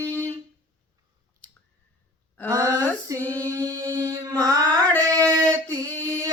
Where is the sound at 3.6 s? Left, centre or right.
Right.